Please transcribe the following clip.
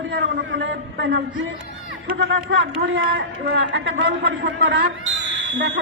অনুকূলে পেনাল্টি সুযোগ আছে আটঘরিয়া একটা গোল পরিশোধ করার। দেখা।